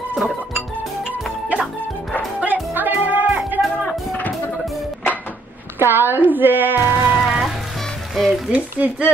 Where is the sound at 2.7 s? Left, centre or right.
Right.